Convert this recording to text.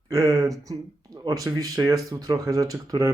Oczywiście jest tu trochę rzeczy, które